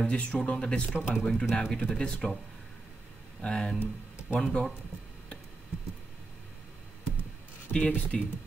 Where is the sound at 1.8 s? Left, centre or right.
Left.